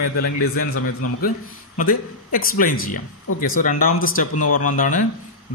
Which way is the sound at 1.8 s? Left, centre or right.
Left.